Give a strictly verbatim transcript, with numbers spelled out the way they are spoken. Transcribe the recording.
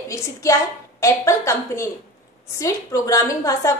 विकसित किया है? एप्पल कंपनी ने। स्विफ्ट प्रोग्रामिंग भाषा।